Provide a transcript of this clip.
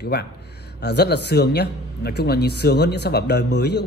Các bạn. Rất là sướng nhé. Nói chung là nhìn sướng hơn những sản phẩm đời mới.